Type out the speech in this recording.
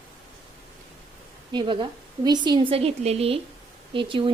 हे बघा, 20 इंच घेतलेली याची.